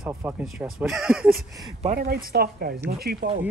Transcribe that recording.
How fucking stressful it is. Buy the right stuff, guys. No cheap out.